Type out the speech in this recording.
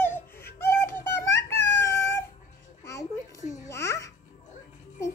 Ayo kita makan. Bagus ya.